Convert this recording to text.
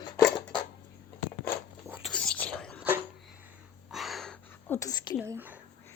30 kiloyum lan. 30 kiloyum.